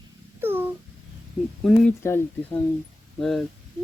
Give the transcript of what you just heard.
Tu. Kuningitsï karhiti xani.